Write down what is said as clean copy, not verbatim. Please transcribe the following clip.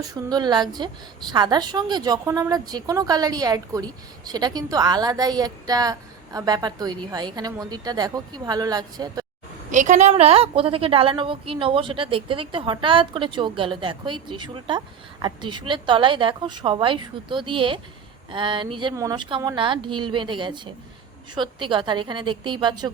সুন্দর লাগছে। সাদার সঙ্গে যখন আমরা যে কোনো কালারই অ্যাড করি সেটা কিন্তু আলাদাই একটা ব্যাপার তৈরি হয়। এখানে মন্দিরটা দেখো কি ভালো লাগছে। তো এখানে আমরা কোথা থেকে ডালা নেবো কি নেবো সেটা দেখতে দেখতে হঠাৎ করে চোখ গেল, দেখো এই ত্রিশূলটা। আর ত্রিশূলের তলায় দেখো সবাই সুতো দিয়ে নিজের মনস্কামনা ঢিল বেঁধে গেছে, সত্যি কথা। আর এখানে দেখতেই পাচ্ছ।